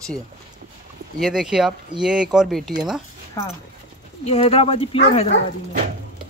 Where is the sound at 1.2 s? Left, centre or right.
Centre.